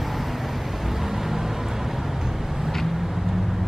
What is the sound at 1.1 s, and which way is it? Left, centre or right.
Vehicle, centre.